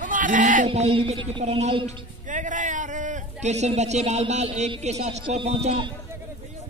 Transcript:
जी नहीं कर पाई, wicket keeper run out. Kishan बचे बाल बाल, एक के साथ स्कोर पहुंचा।